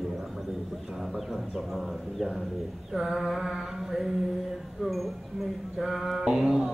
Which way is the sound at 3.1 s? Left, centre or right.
Centre.